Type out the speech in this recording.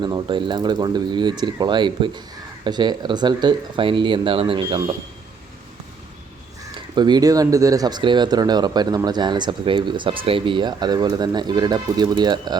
നോട്ടം എല്ലാം കൂടെ കൊണ്ട് വീഡിയോ ഇച്ചിരി കുളമായിപ്പോയി. പക്ഷേ റിസൾട്ട് ഫൈനലി എന്താണെന്ന് നിങ്ങൾ കണ്ടോ. ഇപ്പോൾ വീഡിയോ കണ്ട് ഇതുവരെ സബ്സ്ക്രൈബ് ചെയ്യാത്തവരുണ്ടെങ്കിൽ ഉറപ്പായിട്ടും നമ്മുടെ ചാനൽ സബ്സ്ക്രൈബ് ചെയ്യുക. അതേപോലെ തന്നെ ഇവരുടെ പുതിയ പുതിയ